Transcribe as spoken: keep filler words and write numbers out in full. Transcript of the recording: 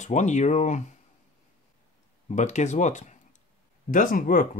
One euro. But guess what? It doesn't work.